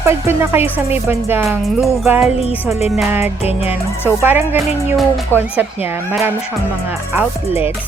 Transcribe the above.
Padpad na kayo sa may bandang Nuvali, Solenad, ganyan. So, parang ganun yung concept niya. Marami siyang mga outlets.